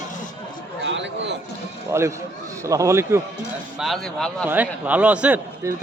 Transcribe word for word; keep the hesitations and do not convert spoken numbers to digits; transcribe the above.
ওয়ালাইকুম সালাম আলাইকুম। ভাই ভালো আছেন?